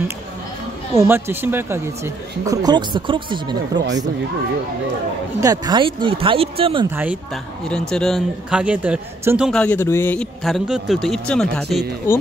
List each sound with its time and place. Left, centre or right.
0.9 s speech: centre
5.4 s speech: centre
7.9 s a man's voice: centre
9.5 s a man's voice: centre